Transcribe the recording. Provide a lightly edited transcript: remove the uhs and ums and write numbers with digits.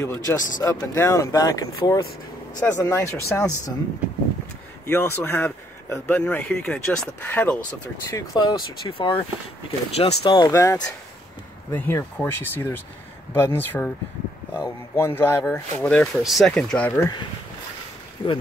Able to adjust this up and down and back and forth. This has a nicer sound system. You also have a button right here. You can adjust the pedals. So if they're too close or too far, you can adjust all that. And then here, of course, you see there's buttons for one driver, over there for a second driver. Go ahead.